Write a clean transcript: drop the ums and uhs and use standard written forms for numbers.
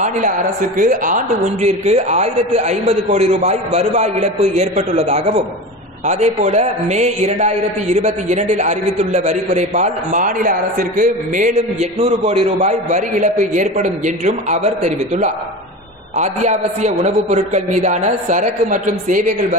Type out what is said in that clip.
மாநில அரசுக்கு ஆண்டு ஒன்றிற்கு 1050 கோடி ரூபாய் வருவாய் இழப்பு ஏற்பட்டுள்ளதாகவும், அதேபோல மே 2022 அறிவித்துள்ள வரி குறைப்பால் மாநில அரசிற்கு மேலும் 800 கோடி ரூபாய் வரி இழப்பு ஏற்படும் என்றும் அவர் தெரிவித்துள்ளார். அத்தியாவசிய உணவுப் பொருட்கள் மீதான சரக்கு மற்றும் சேவைகள்.